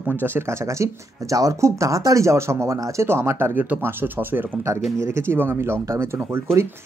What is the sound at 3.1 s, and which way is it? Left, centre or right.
Speech, right.